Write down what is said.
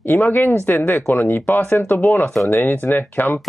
今現時点でこの2%ボーナスの年率ね、キャンペ